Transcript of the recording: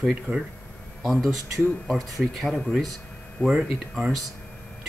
Credit card on those 2 or 3 categories where it earns.